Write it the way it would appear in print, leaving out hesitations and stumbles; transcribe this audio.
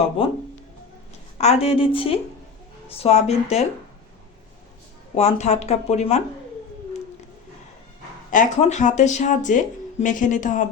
লবণ, আর দিয়ে দিচ্ছি সয়াবিন তেল 1/3 কাপ পরিমাণ। এখন হাতের সাহায্যে মেখে নিতে হবে।